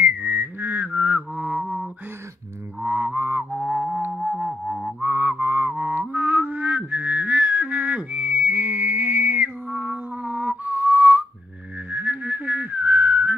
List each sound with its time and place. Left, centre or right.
0.0 s whistling: right
0.8 s mantra: right
1.6 s mantra: centre
2.8 s music: right; by 4.9 s centre
5.0 s music: right
11.9 s whistling: right